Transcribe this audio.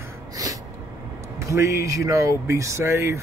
Please, you know, be safe.